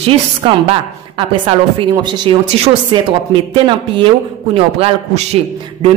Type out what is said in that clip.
Jiskanba. Apre sa, lè w fini, w ap chèche yon ti chosèt, w ap mete nan pye w, kounye a w pral kouche. De.